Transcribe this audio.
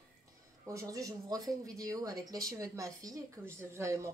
Aujourd'hui, je vous refais une vidéo avec les cheveux de ma fille que vous avez.